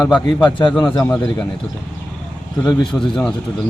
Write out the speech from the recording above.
আর বাকি 5-6 জন আছে আমাদের এখানে। টোটাল 20-25 জন আছে টোটাল।